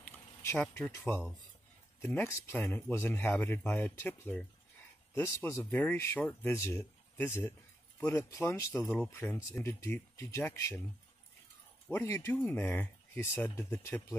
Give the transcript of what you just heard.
Chapter 12. The next planet was inhabited by a tippler. This was a very short visit, but it plunged the little prince into deep dejection. "What are you doing there?" he said to the tippler.